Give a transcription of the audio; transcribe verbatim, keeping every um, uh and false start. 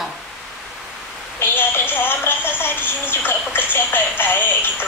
Iya, dan saya merasa saya di sini juga bekerja baik-baik gitu.